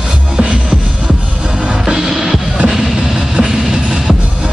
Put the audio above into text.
(no speech)